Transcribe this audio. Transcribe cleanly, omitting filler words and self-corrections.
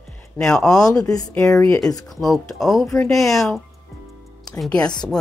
Now all of this area is cloaked over now. And guess what?